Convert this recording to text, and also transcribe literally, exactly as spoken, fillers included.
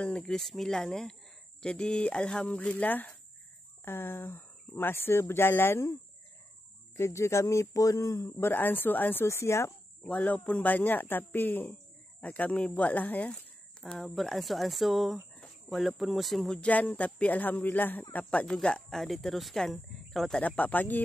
Negeri Sembilan ya. Jadi alhamdulillah uh, masa berjalan, kerja kami pun beransur-ansur siap, walaupun banyak tapi uh, kami buatlah ya, uh, beransur-ansur walaupun musim hujan, tapi alhamdulillah dapat juga uh, diteruskan. Kalau tak dapat pagi.